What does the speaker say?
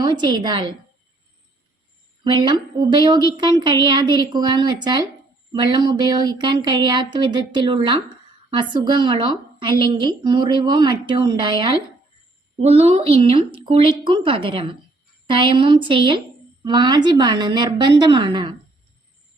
ചെയ്താൽ, വെള്ളം ഉപയോഗിക്കാൻ കഴിയാതിരിക്കുക എന്ന് വെച്ചാൽ വെള്ളം ഉപയോഗിക്കാൻ കഴിയാത്ത വിധത്തിലുള്ള അസുഖങ്ങളോ അല്ലെങ്കിൽ മുറിവോ മറ്റോ ഉണ്ടായാൽ വുളൂഇനും കുളിക്കും പകരം തയമ്മും ചെയ്യൽ വാജിബാണ്, നിർബന്ധമാണ്.